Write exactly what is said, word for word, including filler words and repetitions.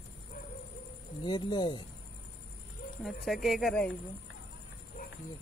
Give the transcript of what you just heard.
गेर ले आए। अच्छा, क्या कर रही वो?